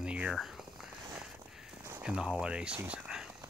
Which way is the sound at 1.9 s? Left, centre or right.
Centre.